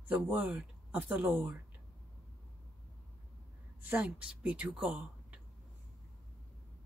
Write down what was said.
The word of the Lord. Thanks be to God.